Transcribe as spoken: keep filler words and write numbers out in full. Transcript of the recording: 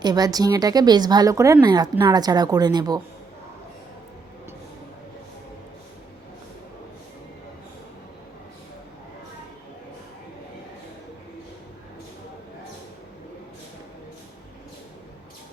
এবার ঝিঙেটাকে বেশ ভালো করে নাড়াচাড়া করে নেব।